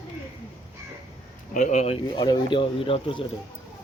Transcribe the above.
ఆడ వీడియో చూసాడు.